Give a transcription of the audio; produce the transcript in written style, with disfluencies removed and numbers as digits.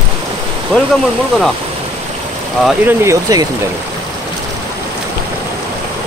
벌금을 물거나 이런 일이 없어야겠습니다, 여러분.